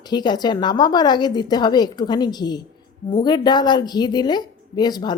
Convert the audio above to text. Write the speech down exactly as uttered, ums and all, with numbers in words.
ঠিক আছে, নামাবার আগে দিতে হবে একটুখানি ঘি। মুগের ডাল আর ঘি দিলে বেশ ভালো।